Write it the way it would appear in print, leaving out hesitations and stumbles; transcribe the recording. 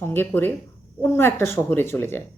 সঙ্গে করে অন্য একটা শহরে চলে যায়।